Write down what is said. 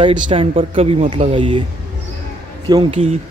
Side stand पर कभी मत लगाइए, क्योंकि।